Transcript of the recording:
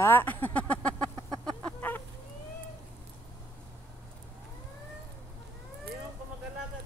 Yung pamag-alaga.